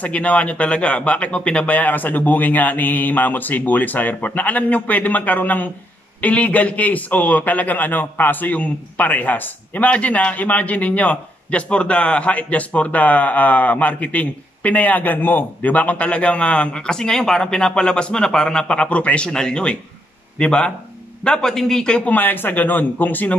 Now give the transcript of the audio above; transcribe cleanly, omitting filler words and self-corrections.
Sa ginawa nyo talaga, bakit mo pinabayaan sa lubungin nga ni Mamot si Bullet sa airport? Na alam nyo pwede magkaroon ng illegal case o talagang ano, kaso yung parehas. Imagine niyo, just for the hype, just for the marketing, pinayagan mo, 'di ba? Kung talagang kasi ngayon parang pinapalabas mo na parang napaka-professional nyo eh. 'Di ba? Dapat hindi kayo pumayag sa ganun kung sino.